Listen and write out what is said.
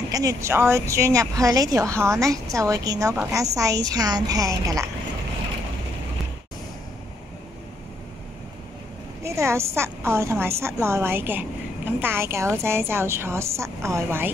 跟住再轉入去呢條巷呢，就會見到嗰間西餐廳㗎啦。呢度有室外同埋室內位嘅，咁帶狗仔就坐室外位。